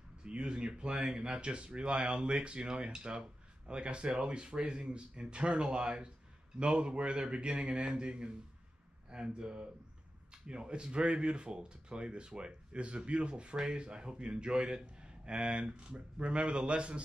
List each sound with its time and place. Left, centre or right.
0.2 s a man's voice: right
5.8 s speech: right
6.6 s a man's voice: right
13.6 s a man's voice: right